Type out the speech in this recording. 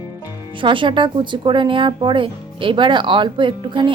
শসাটা কুচি করে নেওয়ার পরে এবারে অল্প একটুখানি।